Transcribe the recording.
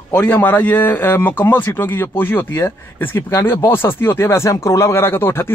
और ये हमारा ये मुकम्मल सीटों की जो पोशी होती है, इसकी पिकांटो बहुत सस्ती होती है। वैसे हम करोला वगैरह का तो 38।